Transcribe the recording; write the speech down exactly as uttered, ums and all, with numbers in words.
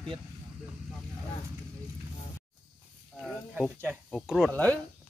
ទៀតខេត្តក្រចេះ អូក្រួត ឥឡូវ។